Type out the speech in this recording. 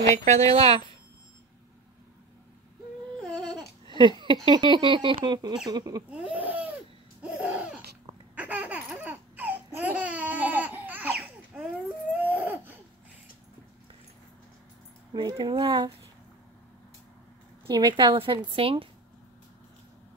Make brother laugh. Make him laugh. Can you make the elephant sing?